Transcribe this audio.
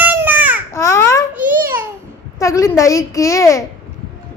ఆ? తగిలిందా ఈక్కి?